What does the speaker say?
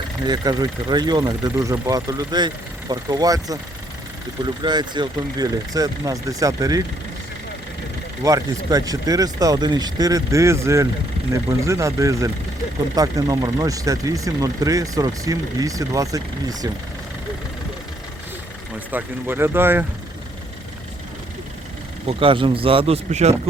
Як кажуть, районах, де дуже багато людей, паркуватися і полюбляють ці автомобілі. Це у нас 10 рік. Вартість 5400, 1,4 дизель. Не бензин, а дизель. Контактний номер 068 03 47 228. Ось так він виглядає. Покажемо ззаду спочатку.